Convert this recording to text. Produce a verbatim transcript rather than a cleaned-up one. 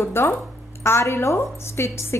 చూద్దాం. ఆరిలో స్టిచ్.